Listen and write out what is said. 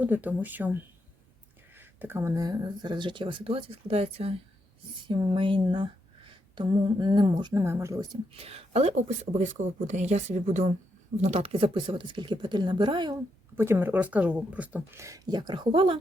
Буде, тому що така в мене зараз життєва ситуація складається сімейна, тому не можу, немає можливості. Але опис обов'язково буде. Я собі буду в нотатки записувати, скільки петель набираю, потім розкажу вам просто, як рахувала.